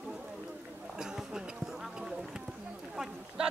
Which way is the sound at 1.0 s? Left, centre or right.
Centre.